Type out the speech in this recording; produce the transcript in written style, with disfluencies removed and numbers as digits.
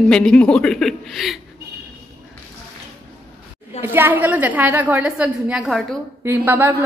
Many more. এতিয়া আহি গ'লো জেঠাই এটা ঘৰলৈ। চব ধুনীয়া ঘৰটো। ৰিম্পাবাৰ।